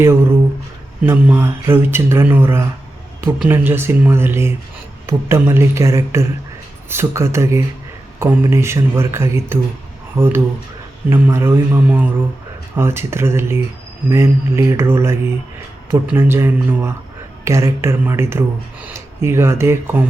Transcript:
ಅವರು ನಮ್ಮ ರವಿಚಂದ್ರನ್ ಅವರ ಪುಟ್ಟನಂಜ ಸಿನಿಮಾದಲ್ಲಿ ಪುಟ್ಟಮಲ್ಲಿ ಕ್ಯಾರೆಕ್ಟರ್ ಸಖತ್ತಾಗಿ ಕಾಂಬಿನೇಷನ್ ವರ್ಕ್ ಆಗಿತ್ತು. ಹೌದು, ನಮ್ಮ ರವಿ ಮಾಮ ಅವರು ಆ ಚಿತ್ರದಲ್ಲಿ ಮೇನ್ ಲೀಡ್ ರೋಲಾಗಿ ಪುಟ್ಟನಂಜ ಎನ್ನುವ ಕ್ಯಾರೆಕ್ಟರ್ ಮಾಡಿದರು. ಈಗ ಅದೇ.